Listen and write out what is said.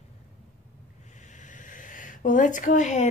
Well, let's go ahead.